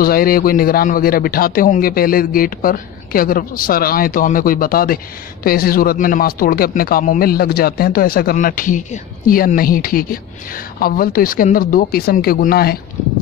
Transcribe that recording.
ज़ाहिर है कोई निगरान वगैरह बिठाते होंगे पहले गेट पर कि अगर सर आए तो हमें कोई बता दे, तो ऐसी सूरत में नमाज़ तोड़ के अपने कामों में लग जाते हैं। तो ऐसा करना ठीक है या नहीं ठीक है? अव्वल तो इसके अंदर दो किस्म के गुनाह हैं।